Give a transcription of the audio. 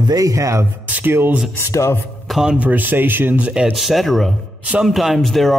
They have skills, stuff, conversations, etc. Sometimes there